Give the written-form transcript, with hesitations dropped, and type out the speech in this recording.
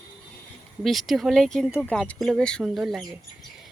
বৃষ্টি হলেই কিন্তু গাছগুলো বেশ সুন্দর লাগে।